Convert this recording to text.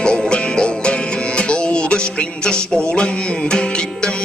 Rollin', rollin', though the streams are swollen, keep them.